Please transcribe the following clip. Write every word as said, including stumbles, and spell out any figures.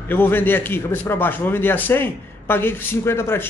Eu vou vender aqui, cabeça para baixo, vou vender a cem, paguei cinquenta para ti.